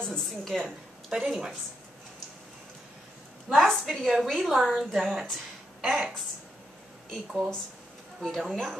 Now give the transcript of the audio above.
Doesn't sink in. But anyways, last video we learned that x equals, we don't know.